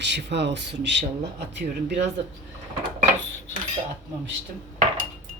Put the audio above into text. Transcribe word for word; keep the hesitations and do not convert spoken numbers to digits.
Şifa olsun inşallah. Atıyorum. Biraz da tuz, tuz da atmamıştım.